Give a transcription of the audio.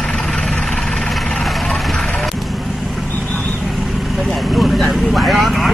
ขยายนู่นขยายไม่ไหวเหรอ